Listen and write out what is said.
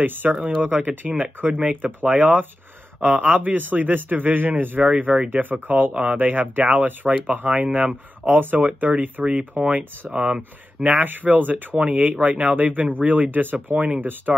They certainly look like a team that could make the playoffs. Obviously, this division is very, very difficult. They have Dallas right behind them, also at 33 points. Nashville's at 28 right now. They've been really disappointing to start.